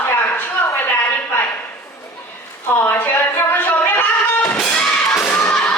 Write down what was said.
จากช่วงเวลานี้ไป ขอเชิญท่านผู้ชมได้พักผ่อน